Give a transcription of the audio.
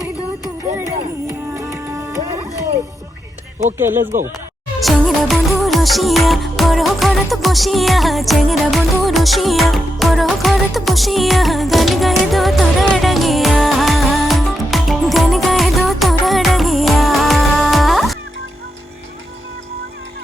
Okay, let's go. চেংরা বন্ধু রসিয়া, করো ঘরত বসিয়া। চেংরা বন্ধু রসিয়া, করো ঘরত বসিয়া। গান গায়ে দো তোরা ডাঙিয়া, গান গায়ে দো তোরা ডাঙিয়া।